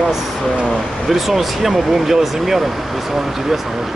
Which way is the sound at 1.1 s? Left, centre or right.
Centre.